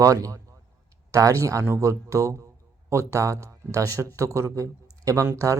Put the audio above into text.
বলে তারই আনুগত্য ও তার দাসত্ব করবে এবং তার।